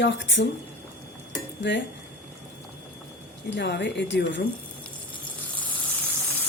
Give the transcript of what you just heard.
Yaktım ve ilave ediyorum.